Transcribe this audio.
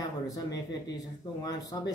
छ Mayfair T सर्टको, उहाँ सबै।